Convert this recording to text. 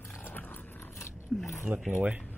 Looking away.